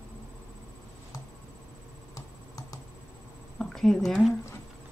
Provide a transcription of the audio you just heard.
Okay, there.